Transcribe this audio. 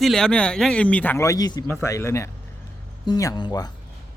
ที่แล้วเนี่ยยังเอ็มมีถัง120มาใส่แล้วเนี่ย อหย่างวะ